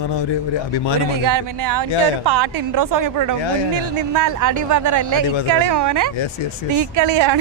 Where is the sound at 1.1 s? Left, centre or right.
Right.